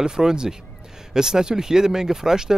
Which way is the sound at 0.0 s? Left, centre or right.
Centre.